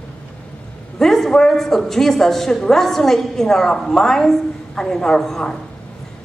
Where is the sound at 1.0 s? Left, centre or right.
Centre.